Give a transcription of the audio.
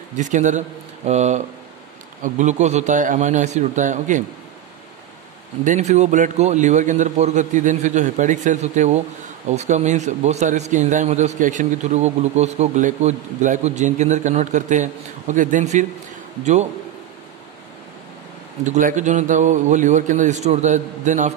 जिसके अंदर ग्लूकोज होता है, अमाइनो एसिड होता है। ओके, then फिर वो ब्लड को लीवर के अंदर पोर करती है। Then फिर जो हेपेटिक सेल्स होते हैं वो उसका मीन्स बहुत सारे उसके एंजाइम होते हैं, उसके एक्शन के थ्रू वो ग्लूकोज को ग्लाइकोजेन के अंदर कन्वर्ट करते हैं। ओके, then फिर जो ग्लाइकोजन होता है वो लीवर के अंदर स्टोर होता है। Then.